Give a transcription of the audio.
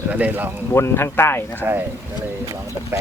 ก็เลยลอง บนทั้งใต้นะครับ ใช่ก็เลยลองดัดแปลง